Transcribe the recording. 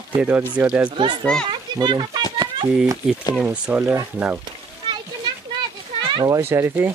تعداد زیادی از دوستا موریم که عید کنیم و سال نو. آقای شریفی.